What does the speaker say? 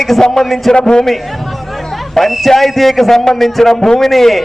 సంబంధించిన భూమి, పంచాయతీకి సంబంధించిన భూమిని.